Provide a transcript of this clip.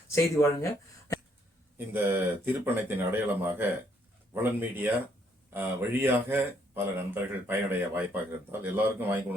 செய்தி வழங்க. இந்த திருப்பணத்தின் அடையாளமாக வளன் மீடியா வழியாக பல நண்பர்கள் பயனடைய வாய்ப்பாக இருந்தால் எல்லாருக்கும் வாங்கி.